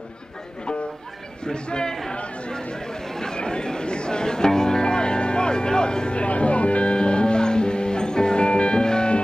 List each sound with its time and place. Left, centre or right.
1.4 s a man's voice: left
2.6 s chatter: centre